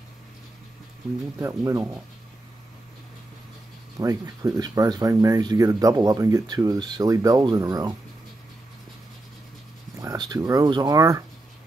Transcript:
We want that win all. I'm completely surprised if I can manage to get a double up and get two of the silly bells in a row. Last two rows are.